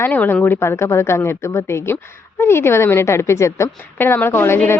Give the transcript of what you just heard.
ഞാനും ഇവളും കൂടി പതുക്കെ പതുക്കെ അങ്ങ് എത്തുമ്പോഴത്തേക്കും ഒരു 20 മിനിറ്റ് അടുപ്പിച്ചെത്തും. പിന്നെ നമ്മൾ കോളേജിൽ.